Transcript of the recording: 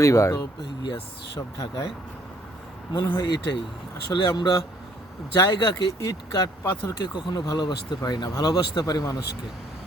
পরিবার। তো ইয়েস, সব ঢাকায়। মনে হয় এটাই আসলে আমরা জায়গাকে, ইট কাঠ পাথরকে কখনো ভালোবাসতে পারি না, ভালোবাসতে পারি মানুষকে।